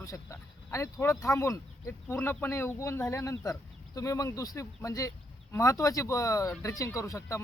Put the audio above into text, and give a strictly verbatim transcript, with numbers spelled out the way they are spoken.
शकता आणि थोडं थांबून एक पूर्णपणे उगवून झाल्यानंतर तुम्ही मग दुसरी म्हणजे महत्त्वाची ड्रेचिंग करू शकता.